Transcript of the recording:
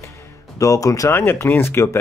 Do okončanja Kninske